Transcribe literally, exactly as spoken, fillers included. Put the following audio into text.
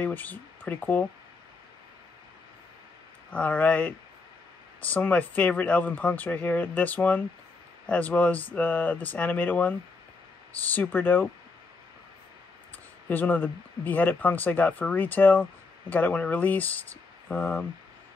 Which is pretty cool. All right, some of my favorite Elvenpunks right here. This one, as well as uh, this animated one. Super dope. Here's one of the beheaded punks I got for retail. I got it when it released. Um,